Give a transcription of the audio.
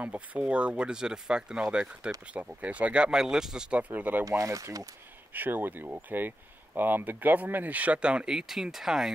Before, what does it affect, and all that type of stuff, okay? So I got my list of stuff here that I wanted to share with you, okay? The government has shut down 18 times.